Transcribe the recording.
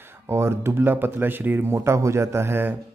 और दुबला पतला शरीर मोटा हो जाता है।